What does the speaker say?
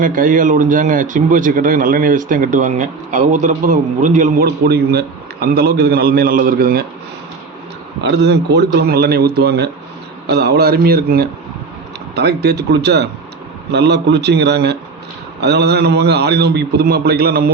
கை கால் ஒடிஞ்சாங்க சிம்பு வச்சு கட்டுறாங்க, நல்லெண்ணெய் வச்சு தான் கட்டுவாங்க. அதை ஊற்றுறப்ப அந்த முறிஞ்ச எலும்போடு கூடிக்குங்க. அந்த அளவுக்கு இதுக்கு நல்லெண்ணெய் நல்லது இருக்குதுங்க. அடுத்தது கோழி குழம்பு நல்லெண்ணெய் ஊற்றுவாங்க. அது அவ்வளோ அருமையாக இருக்குங்க. தலைக்கு தேய்ச்சி குளித்தா நல்லா குளிச்சிங்கிறாங்க. அதனால தான் நம்ம ஆடி நோம்பிக்கு புது மாப்பிள்ளைக்கெல்லாம் நம்ம.